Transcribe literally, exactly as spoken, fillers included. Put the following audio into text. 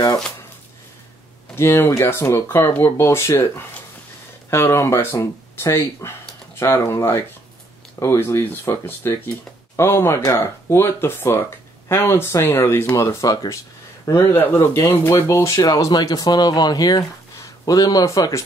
Out. Again, we got some little cardboard bullshit held on by some tape, which I don't like. Always leaves it fucking sticky. Oh my god, what the fuck? How insane are these motherfuckers? Remember that little Game Boy bullshit I was making fun of on here? Well, them motherfuckers